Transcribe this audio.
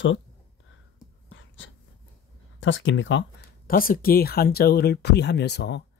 다섯 개입니까? 다섯 개의 한자어를 풀이하면서.